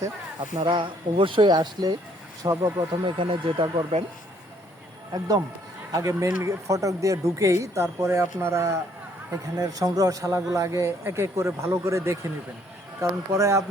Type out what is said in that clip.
আপনারা অবশ্যই আসলে সর্বপ্রথম এখানে যেটা করবেন, একদম আগে মেন ফটক দিয়ে ঢুকেই তারপরে আপনারা এখানের সংগ্রহশালাগুলো আগে এক এক করে ভালো করে দেখে নেবেন, কারণ পরে।